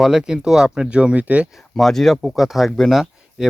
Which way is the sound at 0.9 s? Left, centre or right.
Right.